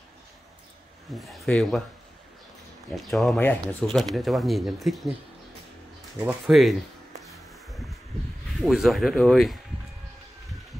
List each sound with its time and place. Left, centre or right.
1.1 s speech: centre
2.9 s speech: centre
6.1 s a sound: centre
8.5 s speech: centre